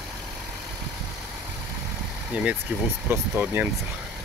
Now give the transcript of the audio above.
Niemiecki wóz prosto od Niemca.